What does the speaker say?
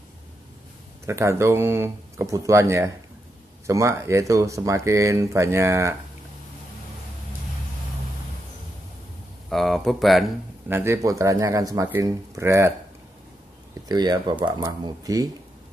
Tergantung kebutuhan ya. Cuma yaitu semakin banyak beban, nanti putarannya akan semakin berat. Itu ya Bapak Mahmudi.